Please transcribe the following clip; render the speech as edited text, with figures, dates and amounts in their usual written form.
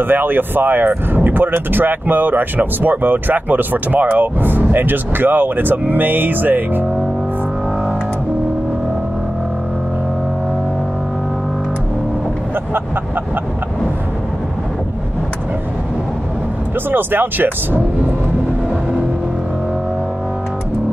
Valley of Fire. You put it into track mode, or actually no, sport mode. Track mode is for tomorrow, and just go, and it's amazing. Just on those downshifts.